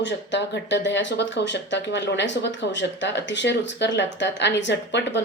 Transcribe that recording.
शकता, घट्ट दह्यासोबत खाऊ शकता किंवा लोण्यासोबत खाऊ शकता. अतिशय रुचकर लागतात आणि झटपट.